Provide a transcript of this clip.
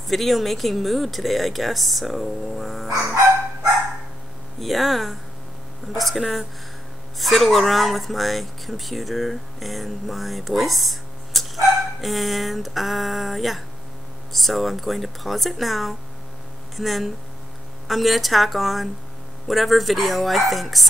Video making mood today, I guess. So, yeah, I'm just gonna fiddle around with my computer and my voice, and yeah, so I'm going to pause it now, and then I'm gonna tack on whatever video I think.